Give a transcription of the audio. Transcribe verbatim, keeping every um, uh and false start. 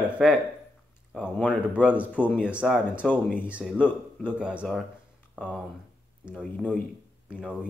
Of fact, uh, one of the brothers pulled me aside and told me, he said, look, look, Azar, um, you know, you know, you, you know,